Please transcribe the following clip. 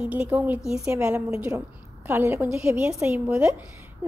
இட்லிக்கும் உங்களுக்கு ஈஸியாக வேலை முடிஞ்சிடும். காலையில் கொஞ்சம் ஹெவியாக செய்யும்போது.